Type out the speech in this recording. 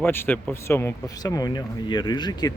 Бачите, по всьому у нього є рижики.